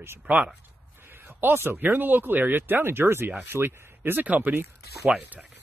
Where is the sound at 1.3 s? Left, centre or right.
Right.